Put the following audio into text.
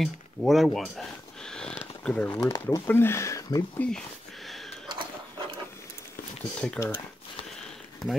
What I won. I'm gonna rip it open, maybe. To take our knife.